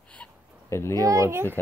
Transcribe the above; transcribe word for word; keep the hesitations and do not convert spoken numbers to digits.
And Leah wants to